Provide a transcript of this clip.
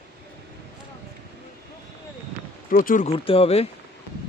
প্রচুর ঘুরতে হবে।